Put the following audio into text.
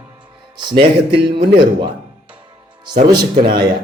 സ്നേഹത്തിൽ മുന്നേറുവാൻ സർവശക്തനായ.